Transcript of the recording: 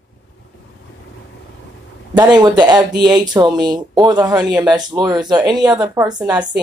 That ain't what the FDA told me, or the hernia mesh lawyers, or any other person I seen.